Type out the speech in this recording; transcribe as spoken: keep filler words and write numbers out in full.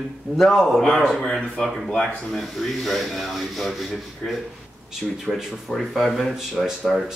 Why No, no. aren't you wearing the fucking black cement threes right now? You feel like a hypocrite? Should we Twitch for forty-five minutes? Should I start?